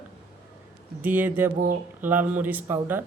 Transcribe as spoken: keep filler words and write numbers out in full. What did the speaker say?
দিয়ে দেব লাল মরিচ পাউডার।